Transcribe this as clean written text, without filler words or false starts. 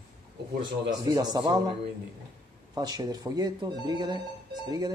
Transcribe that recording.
Oppure sono della stessa Svita sta palla. nazione, quindi. Facci del foglietto, sbrigate, sbrigate.